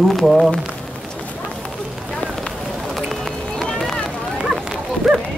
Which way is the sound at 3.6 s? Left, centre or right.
Centre.